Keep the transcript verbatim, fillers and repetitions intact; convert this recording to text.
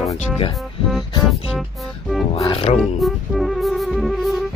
Juga di warung.